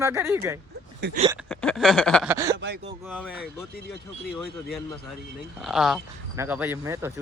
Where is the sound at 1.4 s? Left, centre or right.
Centre.